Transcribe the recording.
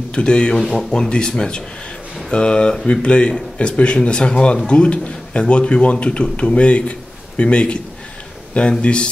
Today on this match, we play, especially in the second half, good, and what we want to make, we make it. Then this.